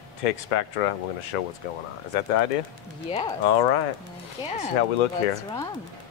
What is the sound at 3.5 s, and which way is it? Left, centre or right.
Speech, left.